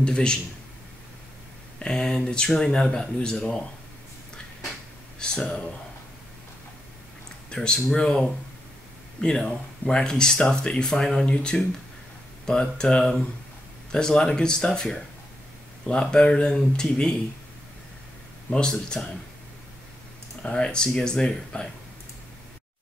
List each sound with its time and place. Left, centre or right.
0.0 s speech: centre
1.8 s speech: centre
5.2 s speech: centre
7.4 s speech: centre
18.5 s speech: centre
20.4 s speech: centre